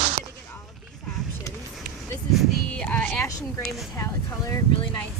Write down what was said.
You're gonna get all of these options. This is the ash and gray metallic color, really nice.